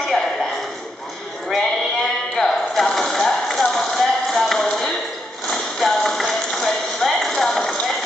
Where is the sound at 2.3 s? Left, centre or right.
Centre.